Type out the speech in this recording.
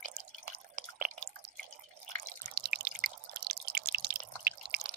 (no speech)